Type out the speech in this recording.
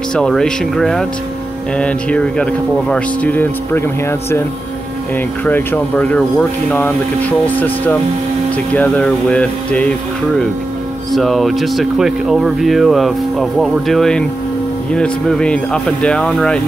Acceleration Grant. And here we've got a couple of our students, Brigham Hansen and Craig Schoenberger, working on the control system together with Dave Krug. So just a quick overview of what we're doing. Units moving up and down right